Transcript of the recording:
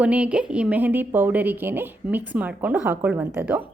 ಕೊನೆಗೆ ಈ ಮೆಹಂದಿ ಪೌಡರಿಗೇ ಮಿಕ್ಸ್ ಮಾಡಿಕೊಂಡು ಹಾಕೊಳ್ಳುವಂಥದ್ದು.